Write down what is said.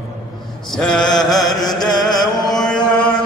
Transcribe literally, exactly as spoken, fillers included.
Seherde uyan.